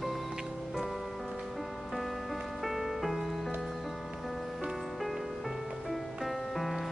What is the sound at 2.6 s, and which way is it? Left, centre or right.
Music, centre.